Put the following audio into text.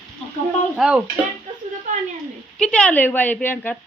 हो. सुद्धा पाणी आले. किती आले बाई बँकात?